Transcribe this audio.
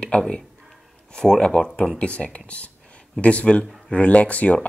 Away for about 20 seconds. This will relax your